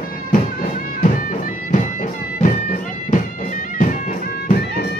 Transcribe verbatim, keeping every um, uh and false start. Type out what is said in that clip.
(no speech)